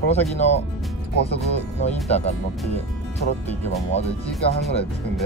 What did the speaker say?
この先の高速のインターから乗って揃っていけばもうあと1時間半ぐらい着くんで。